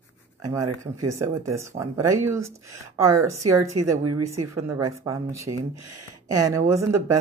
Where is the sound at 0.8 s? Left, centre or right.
Centre.